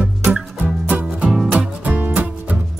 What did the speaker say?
(no speech)